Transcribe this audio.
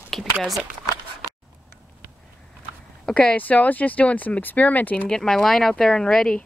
Keep you guys up. Okay, so I was just doing some experimenting, getting my line out there and ready.